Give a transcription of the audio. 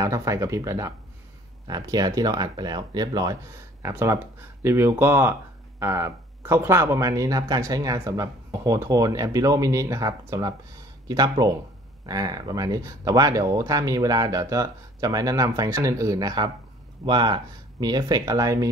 ถ้าไฟกระพริบระดับ นะครับเคลียร์ที่เราอัดไปแล้วเรียบร้อยนะครับสำหรับรีวิวก็ คร่าวๆประมาณนี้นะครับ การใช้งานสำหรับ Hotone Ampero Mini นะครับสำหรับกีตาร์โปร่ง ประมาณนี้ แต่ว่าเดี๋ยวถ้ามีเวลาเดี๋ยวจะมาแนะนำฟังก์ชันอื่นๆนะครับ ว่ามีเอฟเฟกอะไรมี